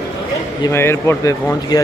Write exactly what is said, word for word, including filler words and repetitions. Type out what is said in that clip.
ये मैं एयरपोर्ट पे पहुंच गया।